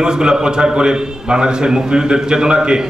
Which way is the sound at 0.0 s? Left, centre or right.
Right.